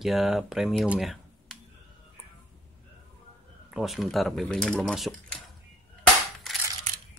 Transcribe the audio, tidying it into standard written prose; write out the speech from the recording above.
Premium ya. Oh sebentar, BB nya belum masuk.